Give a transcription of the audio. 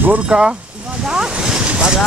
Górka. Uwaga. Uwaga.